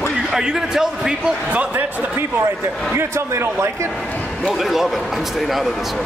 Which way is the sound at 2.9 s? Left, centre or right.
Right.